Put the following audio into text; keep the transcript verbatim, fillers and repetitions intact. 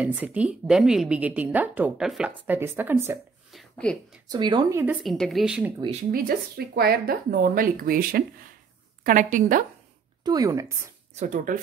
Density, then we will be getting the total flux. That is the concept. Okay, so we don't need this integration equation. We just require the normal equation connecting the two units. So total